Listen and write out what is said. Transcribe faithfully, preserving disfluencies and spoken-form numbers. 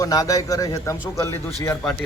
નાગાઈ કરે છે, તમે શું કરી લીધું સી આર પાટીલ?